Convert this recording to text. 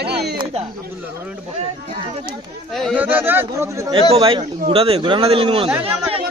একো ভাই গুড়া দে, গুড়া না দিলে নিব না তো।